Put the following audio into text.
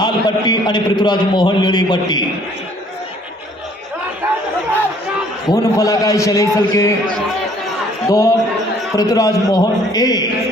लाल पट्टी आणि पृथ्वीराज मोहन निळी पट्टी. गुण फलक आहे शैलेश सलके 2, पृथ्वीराज मोहन 1.